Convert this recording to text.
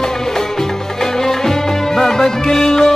بابا كله.